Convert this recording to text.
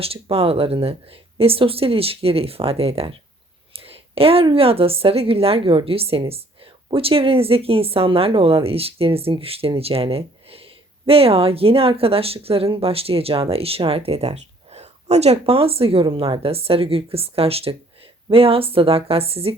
Bağlarını ve sosyal ilişkileri ifade eder. Eğer rüyada sarı güller gördüyseniz, bu çevrenizdeki insanlarla olan ilişkilerinizin güçleneceğine veya yeni arkadaşlıkların başlayacağına işaret eder. Ancak bazı yorumlarda sarı gül kıskançlık veya sadakatsizlik.